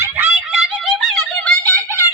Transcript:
যাই, আমি দুই মাইনা, দুই মাইনা।